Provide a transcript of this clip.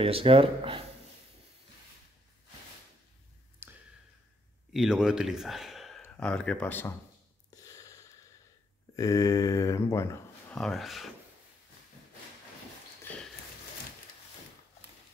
Arriesgar y lo voy a utilizar. A ver qué pasa. Bueno, a ver.